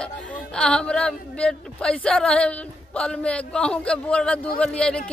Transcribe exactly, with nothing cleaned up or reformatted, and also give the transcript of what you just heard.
आ हमरा बेट पैसा रहे पल में, गेहूँ के बोरा दूगो लिया।